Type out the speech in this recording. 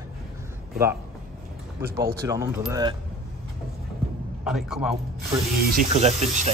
But that was bolted on under there, and it come out pretty easy because everything